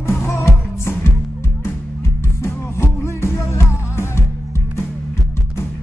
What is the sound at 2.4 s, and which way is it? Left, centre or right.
Music, left.